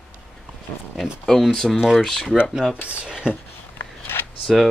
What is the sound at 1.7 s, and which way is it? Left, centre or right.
Speech, centre.